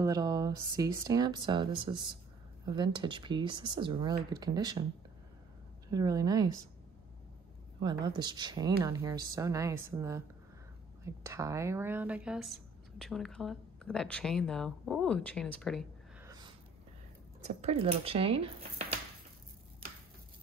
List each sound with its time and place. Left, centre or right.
0.0 s speech: centre
5.9 s speech: centre
7.8 s speech: centre
11.2 s speech: centre
16.3 s a sound: centre
17.5 s speech: right